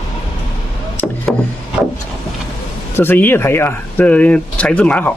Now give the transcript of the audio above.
这是液态啊，这材质蛮好。